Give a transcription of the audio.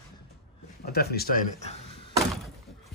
I'd definitely stay in it.